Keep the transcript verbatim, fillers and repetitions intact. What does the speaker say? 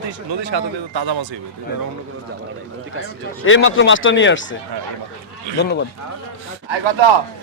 নদীর সাথে তো তাজা মাছ হইবে, অন্য কোনো ঝামেলা নাই। নদী কাছে। এই মাত্র মাছটা নিয়ে আসছে। হ্যাঁ, ধন্যবাদ। কত?